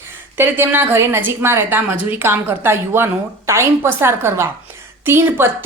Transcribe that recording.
ત્યારે તેમના ઘરે નજીકમાં રહેતા મજૂરી કામ કરતા યુવાનો ટાઈમ પસાર કરવા તીન પત્તી.